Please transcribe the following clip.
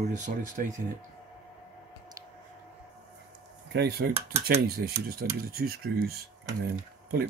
Solid state in it. Okay, so to change this, you just undo the two screws and then pull it.